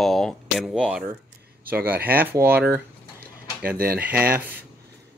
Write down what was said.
And water. So I got half water and then half.